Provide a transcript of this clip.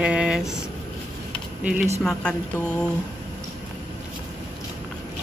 Yes. Lilis makan tuh.